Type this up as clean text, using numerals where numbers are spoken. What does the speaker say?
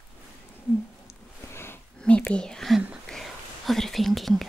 Maybe I'm overthinking.